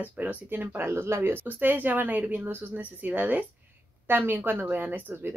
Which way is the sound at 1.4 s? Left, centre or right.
Right.